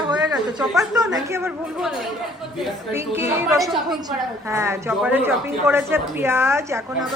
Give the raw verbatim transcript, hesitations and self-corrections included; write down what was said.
হয়ে গেছে চপার তো নাকি আবার ভুল বলে? পিঙ্কি রসুন খুলছে। হ্যাঁ, চপারে চপিং করেছে পেঁয়াজ এখন আবার।